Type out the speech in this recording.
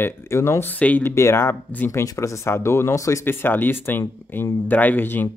Eu não sei liberar desempenho de processador, não sou especialista em driver de